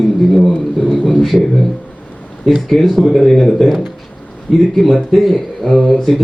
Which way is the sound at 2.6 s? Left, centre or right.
Centre.